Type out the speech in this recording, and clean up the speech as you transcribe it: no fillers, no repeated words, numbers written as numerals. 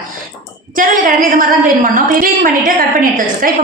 செருளி கிழங்கு இது மாதிரி தான் க்ளீன் பண்ணணும். க்ளீன் பண்ணிவிட்டு கட் பண்ணி எடுத்து வச்சிருக்கேன். இப்போ.